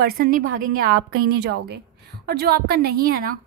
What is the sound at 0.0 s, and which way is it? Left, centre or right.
A woman's voice, right.